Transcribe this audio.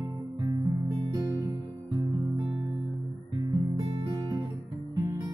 (no speech)